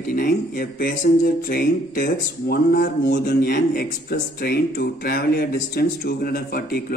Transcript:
9. A passenger train takes 1 hour more than an express train to travel a distance 240 km.